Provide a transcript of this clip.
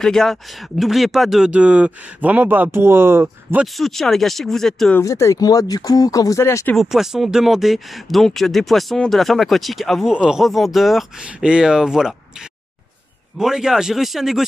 Les gars, n'oubliez pas de vraiment pour votre soutien les gars, je sais que vous êtes avec moi. Du coup, quand vous allez acheter vos poissons, demandez donc des poissons de la ferme aquatique à vos revendeurs et voilà. Bon les gars, j'ai réussi à négocier.